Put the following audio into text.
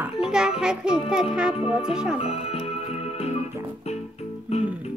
应该还可以戴它脖子上的。嗯。